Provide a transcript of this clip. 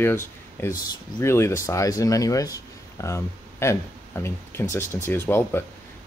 Is really the size in many ways, and I mean consistency as well, but